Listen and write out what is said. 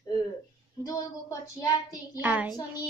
dolgokat, játék, játszani.